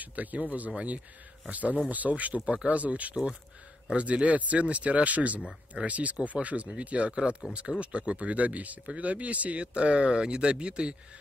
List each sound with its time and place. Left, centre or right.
0.0 s speech: right